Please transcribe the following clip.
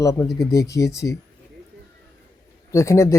আপনাদেরকে দেখিয়েছি। তো এখানে।